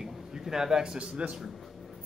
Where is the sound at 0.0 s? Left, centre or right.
Centre.